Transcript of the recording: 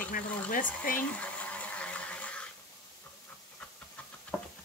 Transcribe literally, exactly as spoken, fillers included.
Take my little whisk thing.